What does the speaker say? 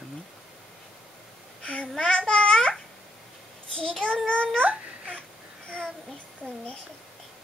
浜川白布はみくんですって。